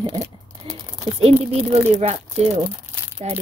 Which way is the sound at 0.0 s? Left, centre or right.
Centre.